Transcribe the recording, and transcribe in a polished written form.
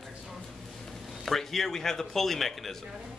Right here we have the pulley mechanism.